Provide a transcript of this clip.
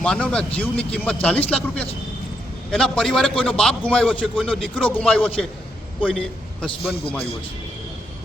માનવના જીવની કિંમત 40 લાખ રૂપિયા છે. એના પરિવારે કોઈનો બાપ ગુમાવ્યો છે, કોઈનો દીકરો ગુમાવ્યો છે, કોઈની હસબન્ડ ગુમાવ્યો છે.